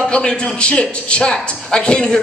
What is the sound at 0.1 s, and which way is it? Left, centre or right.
A man's voice, centre.